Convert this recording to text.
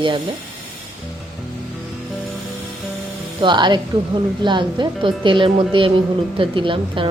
যাবে। তো আর একটু হলুদ লাগবে, তো তেলের মধ্যেই আমি হলুদটা দিলাম, কেন।